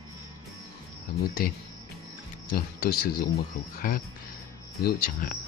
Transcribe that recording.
Và mũi tên. Rồi tôi sử dụng mật khẩu khác, ví dụ chẳng hạn.